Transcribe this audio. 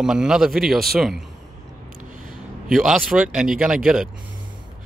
Another video soon. You asked for it and you're gonna get it.